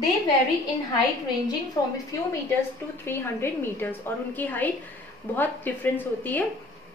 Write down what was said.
They vary in height ranging from a few meters to 300 meters, और उनकी height बहुत difference होती है।